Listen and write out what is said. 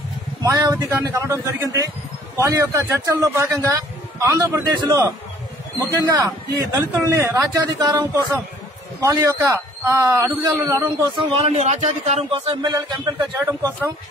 మాయావతి గారిని కలవడం జరిగింది. వాళ్ళ యొక్క చర్చల్లో భాగంగా ఆంధ్రప్రదేశ్ లో ముఖ్యంగా ఈ దళితుల్ని రాజ్యాధికారం కోసం, వాళ్ళ యొక్క అడుగుజాడలు నడవడం కోసం, వాళ్ళని రాజ్యాధికారం కోసం ఎమ్మెల్యేలకు ఎంపీలుగా చేయడం కోసం.